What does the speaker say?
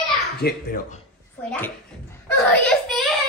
¿Qué? Pero... ¿Fuera? ¿Qué? ¡Ay, este!